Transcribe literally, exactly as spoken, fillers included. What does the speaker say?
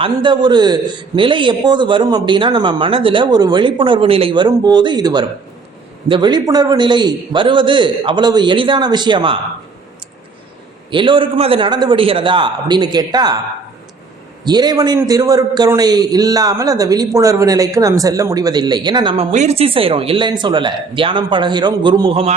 அந்த ஒரு நிலை எப்போது வரும் அப்படின்னா, நம்ம மனதில் ஒரு விழிப்புணர்வு நிலை வரும்போது இது வரும். இந்த விழிப்புணர்வு நிலை வருவது அவ்வளவு எளிதான விஷயமா? எல்லோருக்கும் அது நடந்து விடுகிறதா அப்படின்னு கேட்டா, இறைவனின் திருவருட்கருணை இல்லாமல் அந்த விழிப்புணர்வு நிலைக்கு நாம் செல்ல முடிவதில்லை. ஏன்னா நம்ம முயற்சி செய்கிறோம், இல்லைன்னு சொல்லலை. தியானம் பழகிறோம், குருமுகமாக.